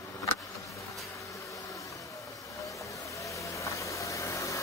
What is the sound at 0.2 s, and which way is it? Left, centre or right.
Vehicle, left.